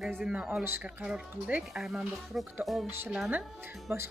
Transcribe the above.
Magazindan olishga qaror qildik. Mana bu фрукты, овощи larni boshqa.